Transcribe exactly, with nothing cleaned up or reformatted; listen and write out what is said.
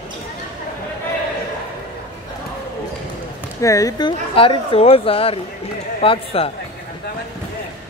Nah, itu Arif suosa Arif paksa.